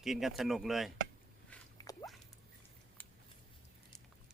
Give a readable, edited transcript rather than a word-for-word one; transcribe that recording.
กินกันสนุกเลย